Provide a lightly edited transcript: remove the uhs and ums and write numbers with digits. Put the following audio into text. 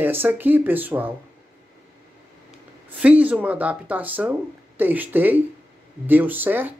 Essa aqui, pessoal, fiz uma adaptação, testei, deu certo.